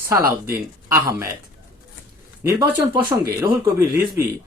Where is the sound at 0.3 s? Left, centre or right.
Centre.